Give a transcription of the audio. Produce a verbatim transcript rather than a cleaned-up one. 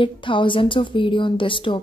Thousands of video on this topic.